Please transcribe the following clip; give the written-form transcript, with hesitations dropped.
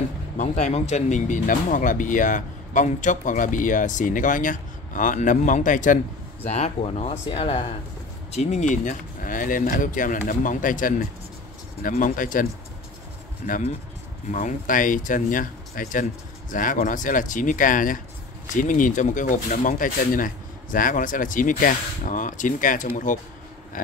Móng tay móng chân mình bị nấm hoặc là bị bong chốc hoặc là bị xỉn đấy các bác nhá. Đó, nấm móng tay chân, giá của nó sẽ là 90.000 nhá. Đấy, lên mã giúp cho em là nấm móng tay chân này, nấm móng tay chân, nấm móng tay chân nhá, tay chân, giá của nó sẽ là 90k nhá. 90.000 cho một cái hộp nấm móng tay chân như này, giá của nó sẽ là 90k. Đó, 90k cho một hộp.